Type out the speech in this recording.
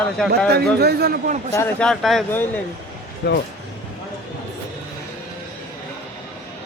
બતાવીને જોઈજો ને પણ પછી. ચારે ચાર ટાયર જોઈ લેવી. જો.